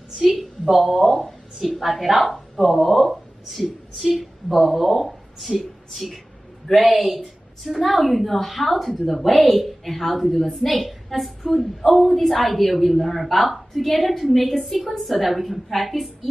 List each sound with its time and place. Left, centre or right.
0.1 s a woman's voice: centre